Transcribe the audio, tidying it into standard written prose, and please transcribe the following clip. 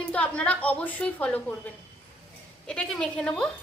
কিন্তু আপনারা অবশ্যই ফলো করবেন। এটাকে মেখে নেবো।